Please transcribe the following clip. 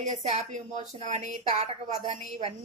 శాప విమోచనం అని, తాటక వధ అని ఇవన్నీ.